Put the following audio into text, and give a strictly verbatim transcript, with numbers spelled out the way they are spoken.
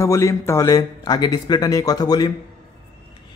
বলি তাহলে আগে ডিসপ্লেটা নিয়ে কথা বলি।